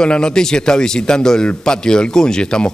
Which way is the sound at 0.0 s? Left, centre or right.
Centre.